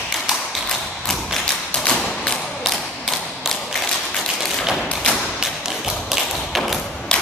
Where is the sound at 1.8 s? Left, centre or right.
Centre.